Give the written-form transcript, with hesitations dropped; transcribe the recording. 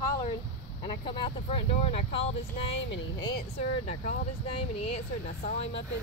Hollering, and I come out the front door and I called his name and he answered, and I called his name and he answered, and I saw him up in